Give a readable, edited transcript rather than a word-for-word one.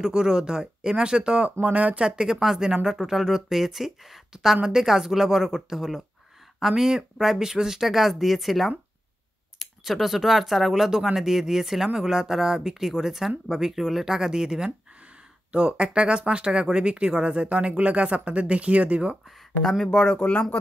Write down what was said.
টুকু রোদ হয়। এ মাসে তো মনে হয় 4 থেকে 5 দিন আমরা টোটাল রোদ পেয়েছি। তো তার মধ্যে গাছগুলো বড় করতে হলো। আমি প্রায় 20-25টা গাছ দিয়েছিলাম ছোট ছোট, আর চারাগুলো দোকানে দিয়ে দিয়েছিলাম, এগুলো তারা বিক্রি করেছেন বা বিক্রি করলে টাকা দিয়ে দিবেন। তো একটা গাছ 5 টাকা করে বিক্রি করা যায়। তো অনেকগুলো গাছ আপনাদের দেখিয়েও দিব। তা আমি বড় করলাম।